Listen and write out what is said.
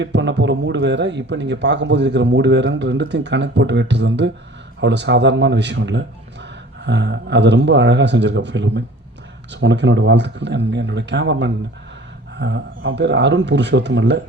பண்ண போகிற மூடு வேறு, இப்போ நீங்கள் பார்க்கும்போது இருக்கிற மூடு வேறுன்னு ரெண்டுத்தையும் கணக்கு போட்டு வெட்டுறது வந்து அவ்வளோ சாதாரணமான விஷயம் இல்லை. அதை ரொம்ப அழகாக செஞ்சுருக்க ஃபிலிமே. ஸோ உனக்கு என்னோடய வாழ்த்துக்கள். என்னோடய கேமராமேன், அவன் பேர் அருண் புருஷோத்தம் இல்லை.